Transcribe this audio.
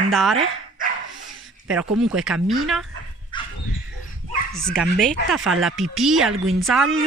Andare, però comunque cammina, sgambetta, fa la pipì al guinzaglio.